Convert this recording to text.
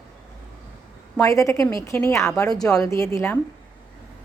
ময়দাটাকে মেখে নিয়ে আবারও জল দিয়ে দিলাম।